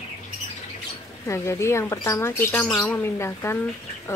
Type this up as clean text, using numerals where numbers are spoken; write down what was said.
Nah, jadi yang pertama kita mau memindahkan